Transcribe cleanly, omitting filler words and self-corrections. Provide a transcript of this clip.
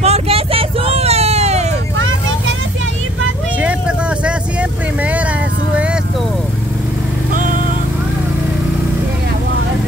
¿Por qué se sube? Papi, quédese ahí, papi. Siempre cuando sea así en primera se sube esto.